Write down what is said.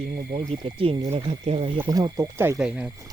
จริงผมผิดก็จริงอยู่นะครับแต่ว่าเฮ็ดให้เราตกใจได้นะครับ